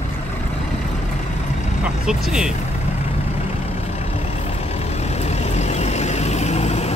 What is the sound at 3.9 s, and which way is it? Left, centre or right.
Vehicle, left.